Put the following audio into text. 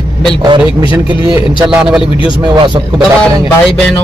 बिल्कुल। और एक मिशन के लिए इंशाल्लाह आने वाली वीडियोस में वो सबको बताते रहेंगे। भाई बहनों।